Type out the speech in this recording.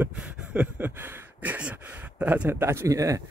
그래서 나중에.